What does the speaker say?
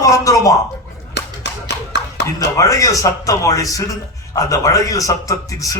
மறந்துருமா. இந்த வளையல் சத்தம் அந்த வளையல் சத்தத்தின்.